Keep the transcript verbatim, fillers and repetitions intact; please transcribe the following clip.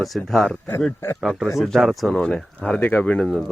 Siddharth, doctor Siddharth Sonawane, Hardik Abhinandan.